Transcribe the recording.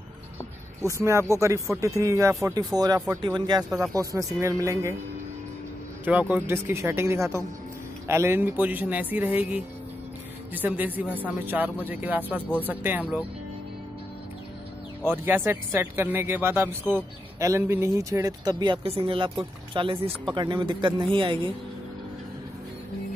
उसमें आपको करीब 43 या 44 या 41 के आसपास आपको उसमें सिग्नल मिलेंगे। जो आपको डिस्क की सेटिंग दिखाता हूँ। LNB position ऐसी रहेगी जिसे हम देसी भाषा में 4 बजे के आसपास बोल सकते हैं हम लोग। और यह सेट करने के बाद आप इसको LNB नहीं छेड़े तो तब भी आपके सिग्नल आपको 40 पकड़ने में दिक्कत नहीं आएगी।